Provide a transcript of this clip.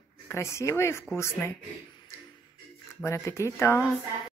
Красивый и вкусный. Buon appetito!